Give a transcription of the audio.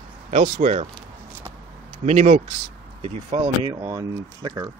Elsewhere, Minimoogs. If you follow me on Flickr,